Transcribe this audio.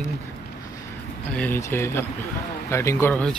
এই যে লাইটিং করা হয়েছে।